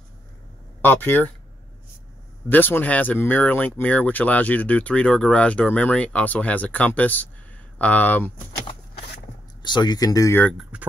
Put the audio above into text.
Up here, this one has a MirrorLink mirror, which allows you to do three-door garage door memory. Also has a compass, so you can do your